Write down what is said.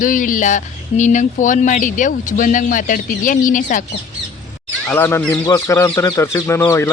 ಇಲ್ಲ, ನೀನ್ ನಂಗೆ ಫೋನ್ ಮಾಡಿದ್ಯಾ, ಹುಚ್ಚು ಬಂದಂಗೆ ಮಾತಾಡ್ತಿದ್ಯಾ, ನೀನೇ ಸಾಕು. ಅಲ್ಲ, ನಾನು ನಿಮಗೋಸ್ಕರ ಅಂತಲೇ ತರಿಸಿದ್ದು ನಾನು. ಇಲ್ಲ.